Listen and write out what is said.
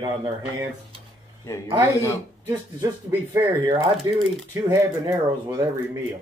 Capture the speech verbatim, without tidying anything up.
On their hands. I Yeah, you really don't. eat, just, just to be fair here, I do eat two habaneros with every meal.